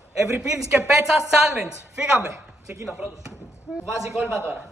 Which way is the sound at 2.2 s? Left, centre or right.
Right.